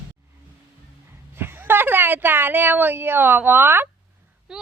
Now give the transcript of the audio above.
สายตาแนวเบิ่งอีออม ออม